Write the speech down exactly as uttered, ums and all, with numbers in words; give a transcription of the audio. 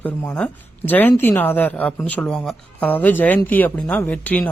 பெருமான ஜெயந்திநாதர் அப்படின்னு சொல்லுவாங்க. அதாவது ஜெயந்தி அப்படின்னா வெற்றின்னு.